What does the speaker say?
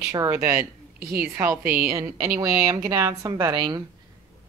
Sure that he's healthy. And anyway, I'm going to add some bedding.